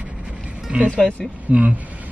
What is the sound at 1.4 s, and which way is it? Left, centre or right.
Speech, right.